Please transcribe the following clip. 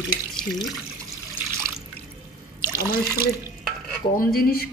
দিচ্ছি। আমার আসলে কম জিনিস।